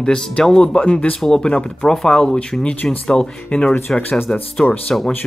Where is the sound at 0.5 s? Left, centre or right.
Left.